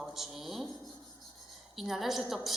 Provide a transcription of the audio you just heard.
Chodzi. I należy to